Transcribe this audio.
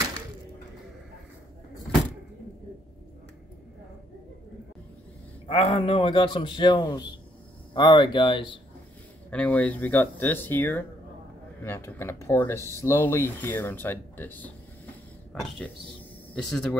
Ah, no, I got some shells. Alright, guys. Anyways, we got this here. And after we're gonna pour this slowly here inside this. Watch this. This is the way.